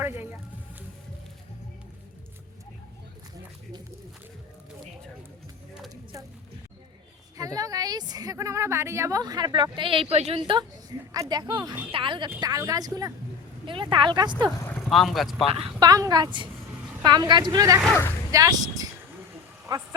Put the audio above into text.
বড় জায়গা। Hello guys, এখন আমরা বাড়ি যাব আর ব্লগটাই এই পর্যন্ত। আর দেখো তাল গাছগুলো, এগুলো তাল গাছ তো, পাম গাছ, পাম। পাম গাছ, পাম গাছগুলো দেখো জাস্ট।